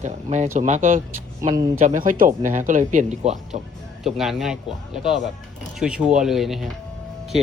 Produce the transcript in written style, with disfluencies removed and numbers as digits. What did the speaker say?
แต่ไม่ส่วนมากก็มันจะไม่ค่อยจบนะฮะ ก็เลยเปลี่ยนดีกว่า จบงานง่ายกว่า แล้วก็แบบชัวร์ๆเลยนะฮะ